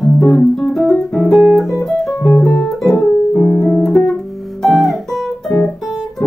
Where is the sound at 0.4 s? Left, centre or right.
Centre.